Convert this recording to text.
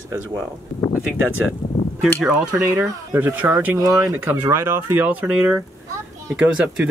as well. I think that's it. Here's your alternator. There's a charging line that comes right off the alternator. It goes up through